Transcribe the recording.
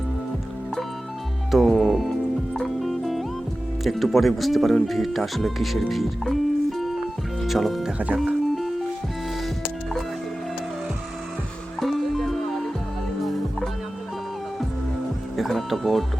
তো একটু পরে বুঝতে পারবেন ভিড়টা আসলে কিসের ভিড়। চলো দেখা যাক। এখানে একটা বোট।